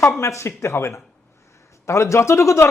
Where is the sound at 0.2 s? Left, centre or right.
Left.